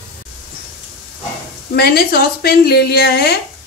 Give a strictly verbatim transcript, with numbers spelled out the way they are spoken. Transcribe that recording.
मैंने sauce pan ले लिया है।